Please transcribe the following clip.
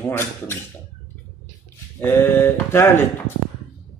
الترموستات. ثالث.